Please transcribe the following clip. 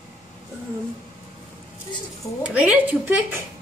This is cool. Can I get a toothpick?